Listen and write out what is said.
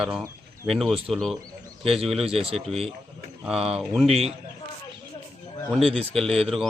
వెండి వస్తువులు కేజీ విలువ చేసేటివి, ఉండి తీసుకెళ్ళి ఎదురుగా.